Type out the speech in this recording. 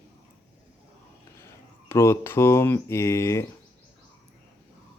প্রথম এ।